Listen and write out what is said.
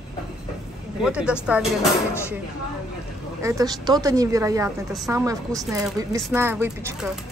Вот и доставили нам личи. Это что-то невероятное. Это самая вкусная мясная выпечка.